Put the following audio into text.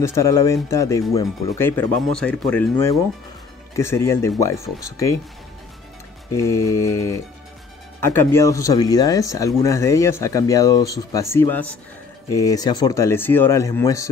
Estará a la venta de Gwenpool, ¿ok? Pero vamos a ir por el nuevo, que sería el de White Fox, ¿ok? Ha cambiado sus habilidades, algunas de ellas, ha cambiado sus pasivas, se ha fortalecido. Ahora les muestro.